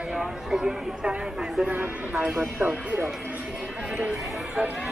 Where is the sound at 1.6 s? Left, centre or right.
Right.